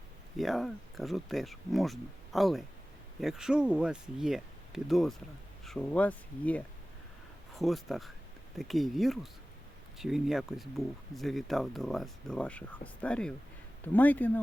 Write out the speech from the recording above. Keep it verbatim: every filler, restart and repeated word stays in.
Я кажу теж можна. Але якщо у вас є підозра, що у вас є в хостах такий вірус, чи він якось був, завітав до вас, до ваших хостарів, то майте на